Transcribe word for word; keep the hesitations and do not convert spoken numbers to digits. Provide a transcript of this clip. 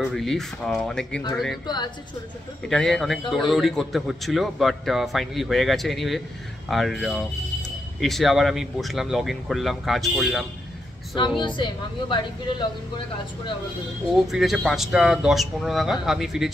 Relief অনেকদিন ধরে। দুটো আছে ছোট ছোট। এটা নিয়ে অনেক দৌড়াদৌড়ি করতে হচ্ছিল, বাট ফাইনালি হয়ে গেছে। এনিওয়ে, আর আহ, এসে আবার আমি বসলাম, লগ ইন করলাম, কাজ করলাম। সো আমিও সেম, আমিও বাড়ি ফিরে লগ ইন করে কাজ করে আবার বেরোচ্ছি। ও ফিরেছে পাঁচটা দশ পনেরো নাগাদ, আমি ফিরেছি।